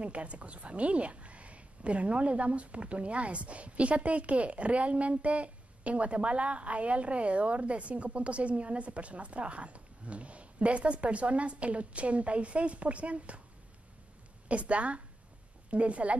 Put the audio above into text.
En quedarse con su familia, pero no les damos oportunidades. Fíjate que realmente en Guatemala hay alrededor de 5.6 millones de personas trabajando. De estas personas, el 86% está del salario.